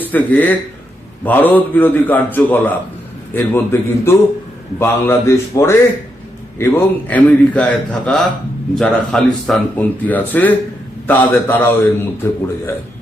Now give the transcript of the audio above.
থেকে ভারত বিরোধী কার্যকলাপ, এর মধ্যে কিন্তু বাংলাদেশ পড়ে এবং আমেরিকায় থাকা যারা খালিস্তানপন্থী আছে তারাও এর মধ্যে পড়ে যায়।